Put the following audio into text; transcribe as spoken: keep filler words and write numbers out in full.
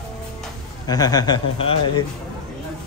Hi.